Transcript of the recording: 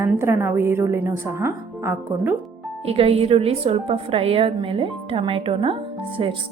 ನಂತರ ನಾವು ಈರುಳ್ಳಿನೂ ಸಹ ಹಾಕ್ಕೊಂಡು ಈಗ ಈರುಳ್ಳಿ ಸ್ವಲ್ಪ ಫ್ರೈ ಆದಮೇಲೆ ಟೊಮೆಟೊನ.